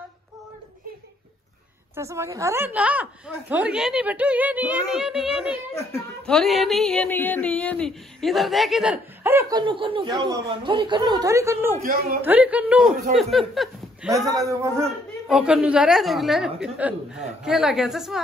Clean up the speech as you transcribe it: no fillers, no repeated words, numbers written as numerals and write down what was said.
चश्मा के, अरे ना थोड़ी ये नहीं बेटू, ये नहीं, ये नहीं, ये नहीं, ये नहीं, थोड़ी ये नहीं, ये नहीं, ये नहीं, ये नहीं, इधर देख इधर। अरे कन्नू कन्नू कन्नू, थोड़ी कन्नू, थोड़ी कन्नू, थोड़ी कन्नू। मैं चला जाऊंगा फिर। ओ कन्नू जा रहा है, देख ले। खेला गया चश्मा।